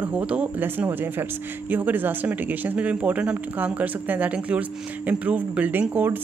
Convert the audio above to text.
हो तो लेसन हो जाए इफेक्ट्स। ये होगा डिजास्टर मिटिगेशन में जो इंपॉर्टेंट हम काम कर सकते हैं, that includes improved building codes।